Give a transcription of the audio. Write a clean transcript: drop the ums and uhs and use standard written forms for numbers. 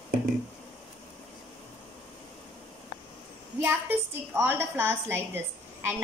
We have to stick all the flowers like this. And